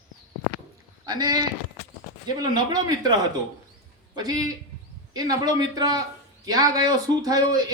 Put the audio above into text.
અને જે પેલો નબળો મિત્ર હતો, પછી એ નબળો મિત્ર ક્યાં ગયો, શું થયો?